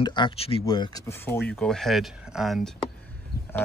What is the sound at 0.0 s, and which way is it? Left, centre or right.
Speech, centre.